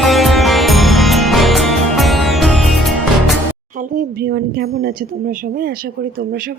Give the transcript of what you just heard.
Hello everyone, কেমন আছো তোমরা সবাই? আশা করি তোমরা সব।